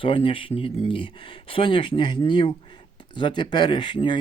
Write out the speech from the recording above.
Сонячні дні. Сонячних днів за теперішньої.